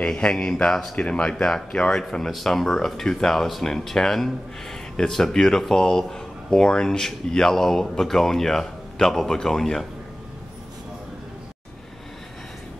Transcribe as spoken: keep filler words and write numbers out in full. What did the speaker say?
A hanging basket in my backyard from the summer of two thousand ten. It's a beautiful orange yellow begonia, double begonia.